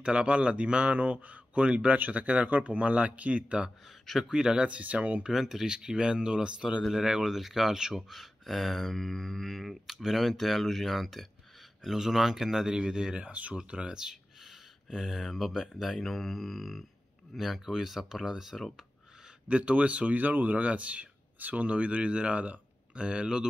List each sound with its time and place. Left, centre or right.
0.0 s a man's voice: right
4.0 s speech: centre
4.3 s speech: centre
4.6 s a man's voice: right
5.3 s speech: centre
5.7 s speech: right
7.3 s speech: centre
13.2 s a man's voice: right
13.9 s speech: centre
19.4 s a man's voice: right
21.6 s speech: right